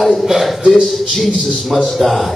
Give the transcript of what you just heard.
That this Jesus must die.